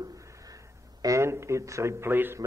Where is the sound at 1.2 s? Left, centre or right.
Right.